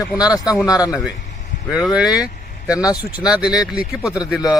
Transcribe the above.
पुन्हा रस्ता होणारा नव्हे. वेळोवेळी त्यांना सूचना दिले, लेखी पत्र दिलं.